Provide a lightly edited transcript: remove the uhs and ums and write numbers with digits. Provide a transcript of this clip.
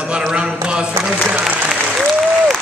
How about a round of applause for those guys?